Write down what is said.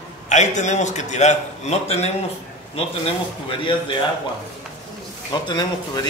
Ahí tenemos que tirar, no tenemos tuberías de agua, no tenemos tuberías.